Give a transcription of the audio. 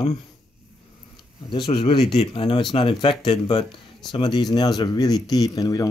This was really deep. I know it's not infected, but some of these nails are really deep and we don't